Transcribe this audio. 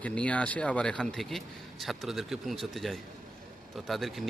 নিয়ে আসে, আবার এখান থেকে ছাত্রদেরকে পৌঁছতে যায়। তো তাদেরকে।